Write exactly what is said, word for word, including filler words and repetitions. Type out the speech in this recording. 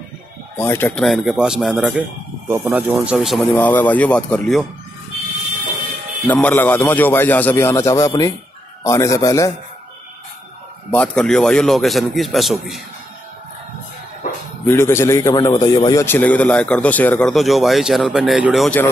पांच ट्रैक्टर हैं इनके पास महिंद्रा के। तो अपना जोन सा भी समझ में आवे भाइयों बात कर लियो। नंबर लगा दूंगा, जो भाई जहाँ से भी आना चाहे अपनी आने से पहले बात कर लियो भाइयों लोकेशन की, पैसों की। वीडियो कैसी लगी कमेंट में बताइए भाइयों, अच्छी लगी तो लाइक कर दो, शेयर कर दो। जो भाई चैनल पर नए जुड़े हो चैनल।